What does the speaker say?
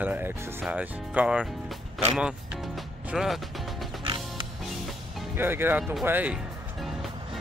Exercise. Car, come on. Truck. You gotta get out the way.